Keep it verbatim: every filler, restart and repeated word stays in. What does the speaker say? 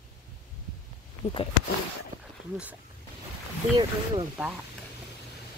Okay, one sec. One sec. We are back.